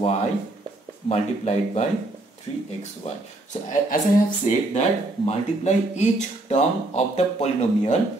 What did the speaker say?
multiplied by 3xy. So as I have said that multiply each term of the polynomial.